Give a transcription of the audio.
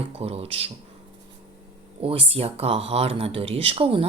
Найкоротшу. Ось яка гарна доріжка у нас.